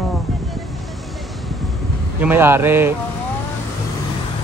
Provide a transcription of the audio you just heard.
Yung may-ari.